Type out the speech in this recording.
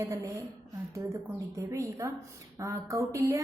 ತಿಳಿದುಕೊಂಡಿದ್ದೇವೆ. ಈಗ ಕೌಟಿಲ್ಯ.